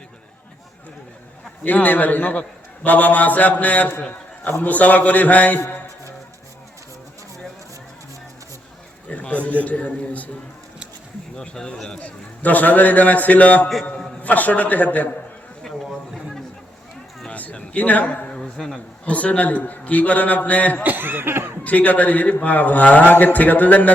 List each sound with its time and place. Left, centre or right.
1.6 s a man's voice: left
9.0 s a sound: left
9.6 s a man's voice: left
11.3 s speech: centre
12.0 s a man's voice: left
17.2 s a sound: left
18.3 s a sound: centre
19.0 s a man's voice: left
20.8 s chuckle: right
21.6 s a man's voice: left